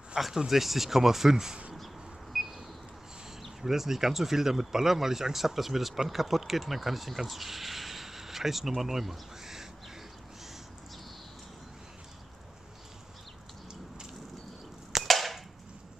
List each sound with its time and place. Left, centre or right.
0.2 s speech: centre
0.5 s speech: centre
2.3 s a sound: centre
3.3 s speech: centre
15.0 s cap gun: centre